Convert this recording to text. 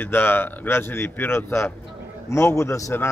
Da građani Pirota mogu da se